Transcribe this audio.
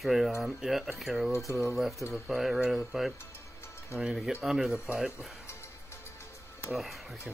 Straight on. Yeah, okay, we're a little to the left of the pipe, right of the pipe. Now we need to get under the pipe. Oh, I can.